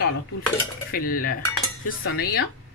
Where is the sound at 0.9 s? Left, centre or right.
Left.